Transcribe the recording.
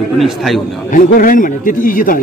पनि स्थायी हुने। होइन, गोर्खाल्यान्ड भने त्यति इजी त।